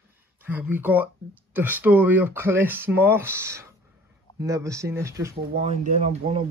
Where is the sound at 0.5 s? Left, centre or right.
Centre.